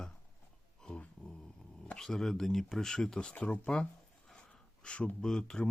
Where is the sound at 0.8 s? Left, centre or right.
Centre.